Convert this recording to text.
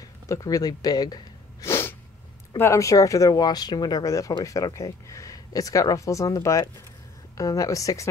Look really big. But I'm sure after they're washed and whatever, they'll probably fit okay. It's got ruffles on the butt. That was $6.99.